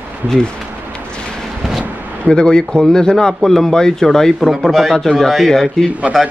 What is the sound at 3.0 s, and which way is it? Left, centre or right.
A man's voice, centre.